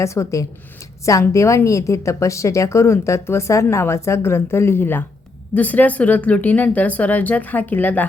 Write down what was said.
होते. चांगदेवांनी येथे तपश्चर्या करून तत्त्वसार नावाचा ग्रंथ लिहिला. दुसऱ्या सुरत लुटीनंतर स्वराज्यात हा किल्ला.